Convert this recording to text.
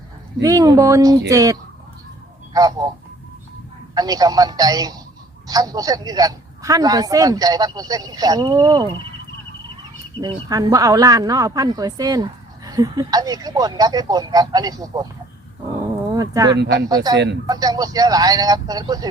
วิ่งบน 7 ครับผม อันนี้ก็มั่นใจ 1,000% คือกัน 1,000% มั่นใจ 1,000% คือกัน โอ้ 1,000 บ่เอาล้านเนาะ เอา 1,000% อันนี้คือบนครับ เป็นบนครับ อันนี้คือบน โอ้ จ้ะ บน 1,000% มันจังบ่เสียหลายนะครับ แต่บ่ถื